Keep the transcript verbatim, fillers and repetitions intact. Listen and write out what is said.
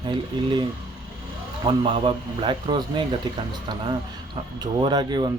ಇಲ್ಲಿ ಅವನ ಮಾವ ಬ್ಲ್ಯಾಕ್ ರೋಸ್ನೇ ಗತಿ ಕಾಣಿಸ್ತಾನ. ಜೋರಾಗಿ ಒಂದು.